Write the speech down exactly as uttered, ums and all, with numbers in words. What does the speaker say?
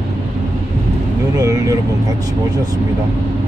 눈을 여러분 같이 보셨습니다.